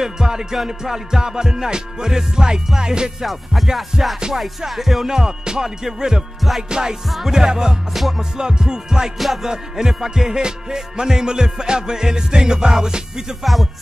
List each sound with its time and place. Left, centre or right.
0.0 s music: centre
3.2 s music: centre
5.0 s music: centre
7.1 s music: centre
7.3 s music: centre
7.9 s music: centre
8.2 s music: centre
13.4 s music: centre